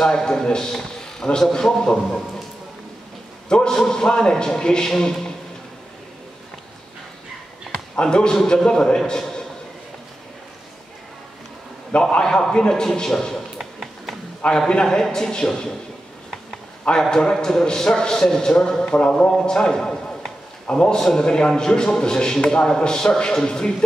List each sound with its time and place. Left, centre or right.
0.0 s a man's voice: left
3.4 s a man's voice: left
8.0 s a man's voice: left
12.2 s a man's voice: centre
13.6 s tap: centre
14.7 s a man's voice: centre
17.1 s a man's voice: centre